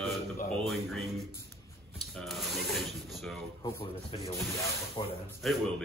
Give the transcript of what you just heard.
The Bowling Green location. So hopefully this video will be out before then. It will be.